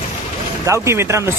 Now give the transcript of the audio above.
गावठी मित्रांनो.